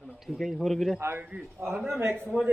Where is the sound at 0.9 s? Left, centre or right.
Right.